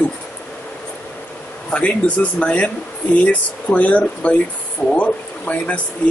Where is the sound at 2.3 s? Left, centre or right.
Left.